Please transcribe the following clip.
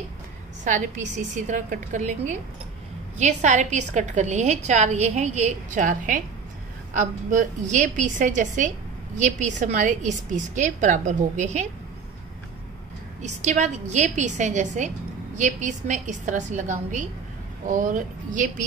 सारे पीस इसी तरह कट कर लेंगे। ये सारे पीस कट कर लिए हैं, 4 ये हैं, ये 4 हैं। अब ये पीस है, जैसे ये पीस हमारे इस पीस के बराबर हो गए हैं। इसके बाद ये पीस है, जैसे ये पीस मैं इस तरह से लगाऊंगी और ये पीस।